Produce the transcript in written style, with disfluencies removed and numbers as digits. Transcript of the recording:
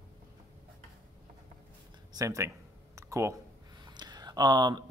Same thing. Cool.